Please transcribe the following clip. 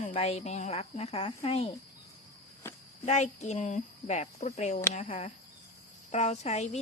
ใบแมงลักนะคะ ให้ ได้กินแบบรวดเร็วนะคะ เราใช้วิ